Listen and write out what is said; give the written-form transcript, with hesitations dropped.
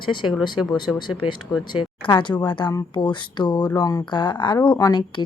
সেগুলো সে বসে বসে পেস্ট করছে। কাজু বাদাম, পোস্ত, লঙ্কা আরও অনেক কিছু।